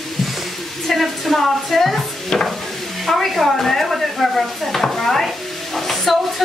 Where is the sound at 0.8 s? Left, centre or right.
Centre.